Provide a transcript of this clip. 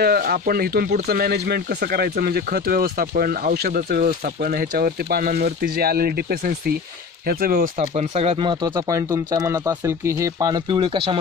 आपण इथून पुढचं मॅनेजमेंट कसं करायचं, म्हणजे खत व्यवस्थापन, औषधाचं व्यवस्थापन, ह्याच्यावरती पानांवरती जे आलेली डिफिशियन्सी ह्याचं व्यवस्थापन. सगळ्यात महत्त्वाचा पॉईंट तुमच्या मनात असेल की हे पानं पिवळे कशामुळे.